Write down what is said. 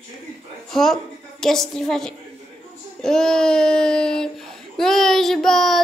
Oh, che stai facendo?